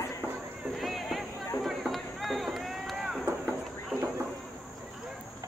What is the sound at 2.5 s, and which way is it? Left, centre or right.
Run, centre.